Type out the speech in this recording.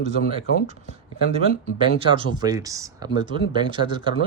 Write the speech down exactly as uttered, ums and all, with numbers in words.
Reserve account, এখানে দিবেন bank charge of rates. আপনি দেখতে পারেন ব্যাংক চার্জের কারণে।